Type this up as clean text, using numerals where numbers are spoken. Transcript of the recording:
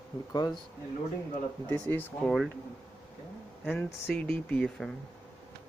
Because this is called NCD-PFM.